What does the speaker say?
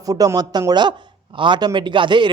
Photo మొత్తం కూడా ఆటోమేటిక్గా అదే.